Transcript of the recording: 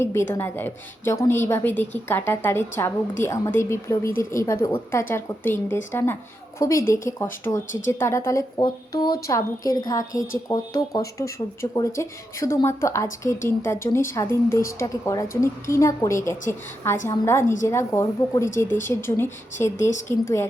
বেদনাদায়ক। যখন এইভাবে দেখি কাঁটা তারের চাবুক দিয়ে আমাদের বিপ্লবীদের এইভাবে অত্যাচার করতো ইংরেজরা না, খুবই দেখে কষ্ট হচ্ছে যে তারা তাহলে কত চাবুকের ঘা খেয়েছে, কত কষ্ট সহ্য করেছে, শুধুমাত্র আজকের দিনটার জন্যে, স্বাধীন দেশটাকে করার জন্যে কী না করে গেছে। আজ আমরা নিজেরা গর্ব করি যে দেশের জন্যে, সে দেশ কিন্তু।